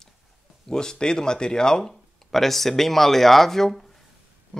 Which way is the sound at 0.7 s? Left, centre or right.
Centre.